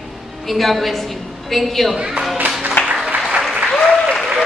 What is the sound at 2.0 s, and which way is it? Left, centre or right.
Speech, right.